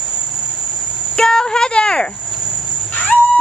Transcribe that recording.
Go, Heather!